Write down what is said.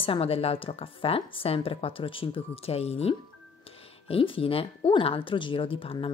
Versiamo dell'altro caffè, sempre 4-5 cucchiaini, e infine un altro giro di panna.